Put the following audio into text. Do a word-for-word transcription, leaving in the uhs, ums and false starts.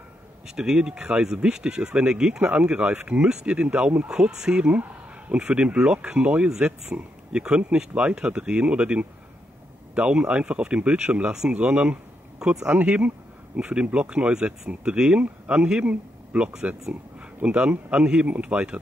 Ich drehe die Kreise. Wichtig ist, wenn der Gegner angreift, müsst ihr den Daumen kurz heben und für den Block neu setzen. Ihr könnt nicht weiter drehen oder den Daumen einfach auf dem Bildschirm lassen, sondern kurz anheben und für den Block neu setzen. Drehen, anheben, Block setzen und dann anheben und weiter.